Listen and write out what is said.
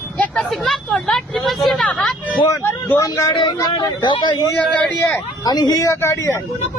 एक तर सिग्नल तोडलं, ट्रिपल सीट आहात. कोण? दोन गाडी हो का? ही एक गाडी आहे आणि ही एक गाडी आहे.